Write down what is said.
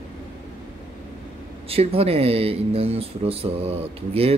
칠판에 있는 수로서 두 개의